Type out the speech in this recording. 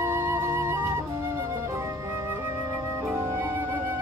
(no speech)